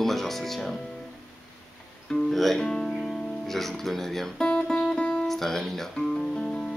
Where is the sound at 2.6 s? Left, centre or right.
Centre.